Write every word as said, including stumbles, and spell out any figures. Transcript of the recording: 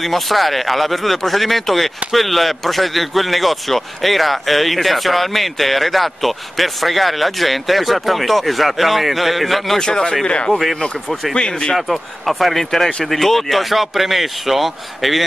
Dimostrare all'apertura del procedimento che quel, quel negozio era eh, intenzionalmente redatto per fregare la gente, e a quel punto esattamente, eh, non, non c'è da seguire un governo che fosse Quindi, interessato a fare l'interesse degli italiani. tutto Ciò premesso, evidentemente.